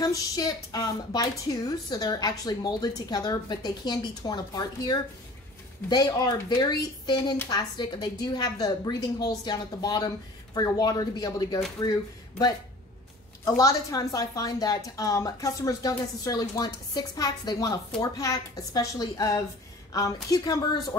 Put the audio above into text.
Come shipped by two, so they're actually molded together, but they can be torn apart here. They are very thin in plastic. They do have the breathing holes down at the bottom for your water to be able to go through. But a lot of times I find that customers don't necessarily want 6 packs. They want a 4-pack, especially of cucumbers or